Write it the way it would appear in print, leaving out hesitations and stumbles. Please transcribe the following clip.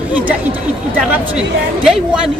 Interruption. Day one.